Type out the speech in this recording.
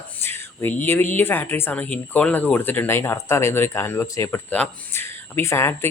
വലിയ വലിയ ഫാക്ടറീസാണ്. ഹിൻകോളിനൊക്കെ കൊടുത്തിട്ടുണ്ട്. അതിന്റെ അർത്ഥം അറിയുന്ന ഒരു കമൻറ്റ് ബോക്സ് രേഖപ്പെടുത്തുക. അപ്പോൾ ഈ ഫാക്ടറി.